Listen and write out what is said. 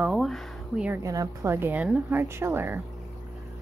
We are going to plug in our chiller.